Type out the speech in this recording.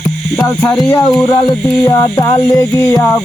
ডাল ছাড়িয়া উড়াল দিয়া ডালে গিয়া।